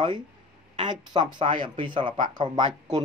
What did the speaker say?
យអាចផ្សព្វផ្សាយអំពីសិល្បៈក្បាច់គុន។